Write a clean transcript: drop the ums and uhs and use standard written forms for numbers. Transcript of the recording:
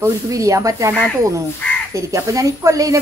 അപ്പോൾ എനിക്ക് വിരിയാൻ പറ്റാണ്ടാന്ന് തോന്നുന്നു ശരിക്കും. അപ്പോൾ ഞാൻ ഈ കൊല്ലം ഇതിനെ